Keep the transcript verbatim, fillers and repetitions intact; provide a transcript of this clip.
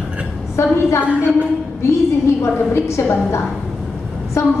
सभी जानते हैं बीज ही वट वृक्ष बनता है।